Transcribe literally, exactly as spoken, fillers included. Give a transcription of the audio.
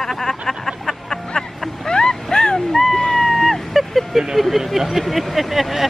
You're never gonna drive.